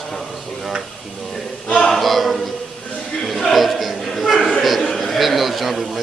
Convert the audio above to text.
Jumpers. We are, you know, always rely on the post game and get some picks. And hitting those jumpers.